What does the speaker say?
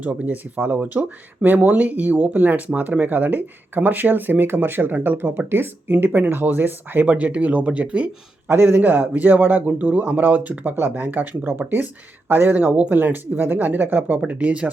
Open చేసి follow అవ్వచ్చు. మేము ఓన్లీ ఈ ఓపెన్ ల్యాండ్స్ మాత్రమే కాదండి, commercial, semi commercial, rental properties, independent houses, high బడ్జెట్వి, లో బడ్జెట్వి, అదేవిధంగా విజయవాడ, గుంటూరు, అమరావతి చుట్టుపక్కల bank auction properties, అదేవిధంగా ఓపెన్ ల్యాండ్స్, ఈ విధంగా అన్ని రకాల ప్రాపర్టీ డీల్స్.